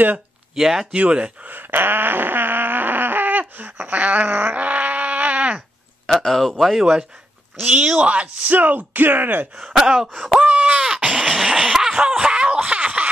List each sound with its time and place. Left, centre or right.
0.6 s speech: centre
0.9 s speech: right
1.5 s a sound: right
6.0 s speech: centre
6.8 s speech: centre
8.5 s speech: right
9.6 s speech: centre
10.0 s a sound: centre
10.4 s groan: right
11.1 s a sound: centre
12.5 s laughter: right